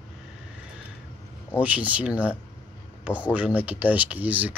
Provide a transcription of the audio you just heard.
Очень сильно похоже на китайский язык.